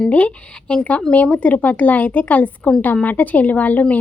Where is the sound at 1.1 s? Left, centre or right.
Left.